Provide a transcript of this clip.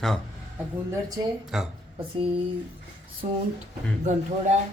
આ ગુંદર છે. પછી સૂંઠ, ગંઠોડા.